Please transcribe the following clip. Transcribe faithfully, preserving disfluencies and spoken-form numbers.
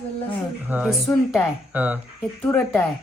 हे सुंट आहे. हा. हे तुरट आहे.